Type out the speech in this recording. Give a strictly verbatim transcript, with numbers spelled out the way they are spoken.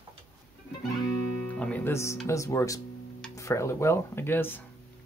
I mean, this, this works fairly well, I guess.